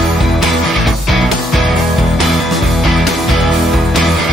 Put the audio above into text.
(no speech)